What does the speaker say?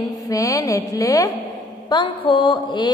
Fan એટલે પંખો.